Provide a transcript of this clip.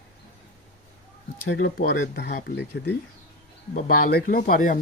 আচ্ছা, এগুলো পরের ধাপ লিখে দিই, বা লিখলেও পারি।